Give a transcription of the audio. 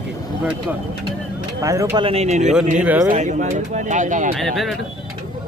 10 రూపాయలు నేను. ఆయన పేరు.